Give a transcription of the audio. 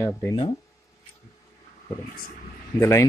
அப்படின்னா இந்த லைன்.